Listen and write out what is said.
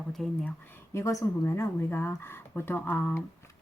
되어 있네요. 이것은 보면은 우리가 보통